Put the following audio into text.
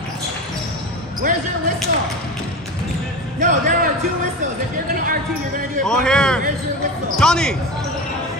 Where's your whistle? No, there are two whistles. If you're gonna R2, you're gonna do it. Oh, here. Where's your whistle? Johnny.